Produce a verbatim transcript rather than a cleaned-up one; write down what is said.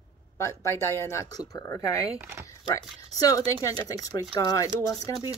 But by Diana Cooper, okay? Right. So thank you and thanks, great guide. What's gonna be